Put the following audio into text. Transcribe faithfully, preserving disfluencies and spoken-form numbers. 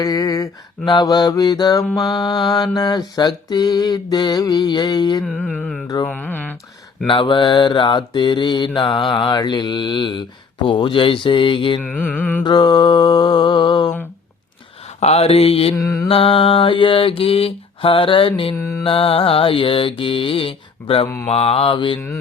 நவவிதமான சக்தி தேவியை இன்றும் நவராத்திரி நாளில் பூஜை செய்கின்றோம். அரியின் நாயகி, ஹரனின் நாயகி, பிரம்மாவின்.